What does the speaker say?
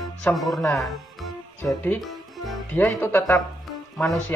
sempurna. Jadi dia itu tetap manusia.